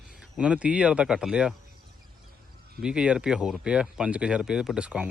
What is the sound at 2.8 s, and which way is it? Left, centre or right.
Speech, centre.